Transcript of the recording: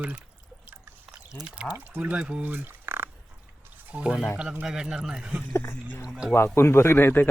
Full bye full. कोण आहे? एकाला पण काय भेटणार नाही. वाकून बघ नाही तर.